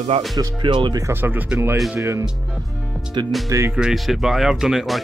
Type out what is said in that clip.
That's just purely because I've just been lazy and didn't degrease it, but I have done it like